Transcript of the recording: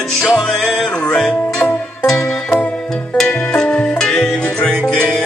Charlie Red. He was drinking.